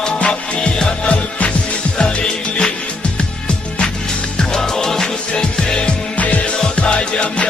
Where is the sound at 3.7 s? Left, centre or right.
Centre.